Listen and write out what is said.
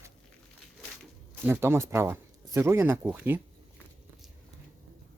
Не в тому справа. Сижу я на кухні.